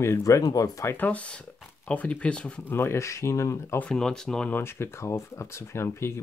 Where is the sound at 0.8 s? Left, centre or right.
Left.